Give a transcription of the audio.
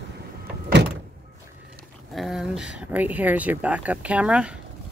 And right here is your backup camera.